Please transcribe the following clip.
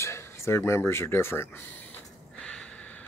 Third members are different.